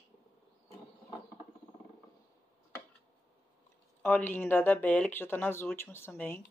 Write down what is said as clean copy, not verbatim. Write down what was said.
Olhinho da Adabelle, que já tá nas últimas também.